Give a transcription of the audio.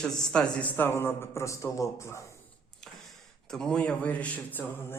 100 зі 100 вона би просто лопла. Тому я вирішив цього не.